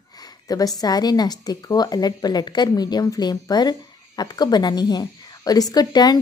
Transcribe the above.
तो बस सारे नाश्ते को अलट पलट कर मीडियम फ्लेम पर आपको बनानी है और इसको टर्न।